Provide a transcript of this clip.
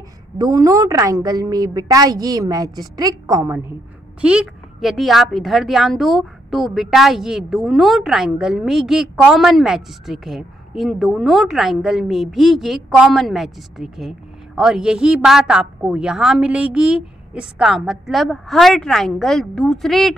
दोनों ट्राइंगल में बेटा ये मैचस्टिक कॉमन है। ठीक, यदि आप इधर ध्यान दो तो बेटा ये दोनों ट्राइंगल में ये कॉमन मैचस्टिक है, इन दोनों ट्राइंगल में भी ये कॉमन मैचस्टिक है। और यही बात आपको यहाँ मिलेगी। इसका मतलब हर ट्राइंगल दूसरे